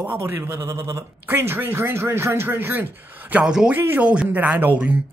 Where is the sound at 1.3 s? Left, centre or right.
Right.